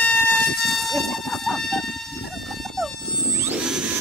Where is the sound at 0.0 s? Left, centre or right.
Left.